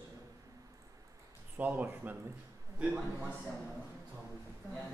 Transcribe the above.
Sual başa düşmədimmi? Animasiyanı. Yəni.